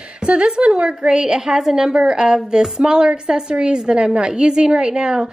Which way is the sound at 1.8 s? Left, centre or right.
Right.